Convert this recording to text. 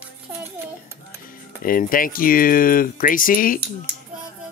And thank you, Gracie.